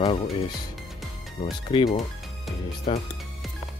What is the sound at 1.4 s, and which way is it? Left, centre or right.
Speech, left.